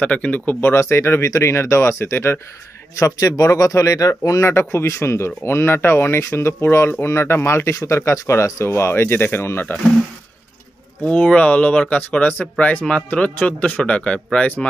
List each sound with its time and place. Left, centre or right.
0.0 s speech: left
0.6 s speech: left
3.0 s speech: left
4.4 s speech: left
4.6 s speech: left
11.1 s speech: centre
12.2 s speech: left